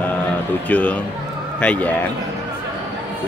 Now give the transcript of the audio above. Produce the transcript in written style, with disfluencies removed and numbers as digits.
Tụ trường khai giảng.